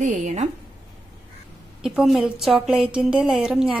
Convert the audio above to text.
ചെയ്യണം. ഇപ്പോൾ മിൽക്ക് ചോക്ലേറ്റിന്റെ ലെയറും ഞാൻ